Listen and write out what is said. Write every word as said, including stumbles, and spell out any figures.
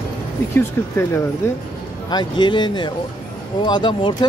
iki yüz kırk T L verdi. Ha, geleni o, o adam ortaya.